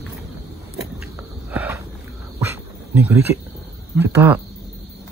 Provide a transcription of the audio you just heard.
Wih, ini ngeri Ki. Kita.